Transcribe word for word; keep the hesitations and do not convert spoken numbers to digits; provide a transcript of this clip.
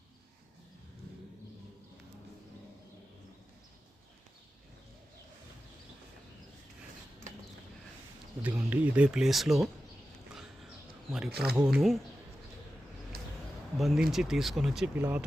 ఇదిగోండి, ఇదే ప్లేస్లో మరి ప్రభువును బంధించి తీసుకొని వచ్చి పిలాతు.